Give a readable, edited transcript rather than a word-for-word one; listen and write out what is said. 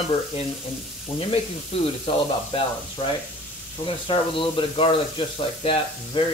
Remember, when you're making food, it's all about balance, right? So we're going to start with a little bit of garlic just like that. Very,